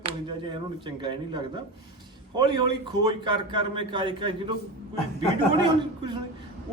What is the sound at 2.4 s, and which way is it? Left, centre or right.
A man's voice, centre.